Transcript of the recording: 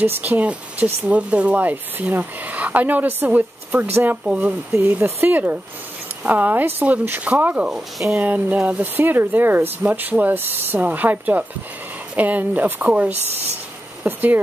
Just can't just live their life, you know. I noticed that with, for example, the theater. I used to live in Chicago, and the theater there is much less hyped up. And, of course, the theater